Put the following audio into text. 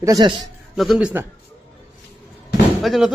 এটা শেষ, নতুন বিছনা। ওই যে নতুন।